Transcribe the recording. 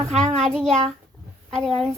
가영 아직이야. 아직 안 했어.